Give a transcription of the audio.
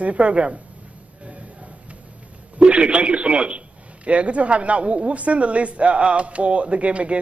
To the program. Yes, thank you so much. Yeah, good to have you. Now, we've seen the list for the game against